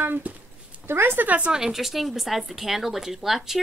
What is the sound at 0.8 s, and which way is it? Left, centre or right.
Speech, right.